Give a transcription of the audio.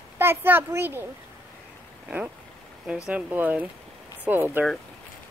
That's not bleeding. Oh, there's no blood. It's a little dirt.